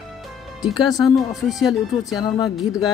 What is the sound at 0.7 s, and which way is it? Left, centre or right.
Speech, centre.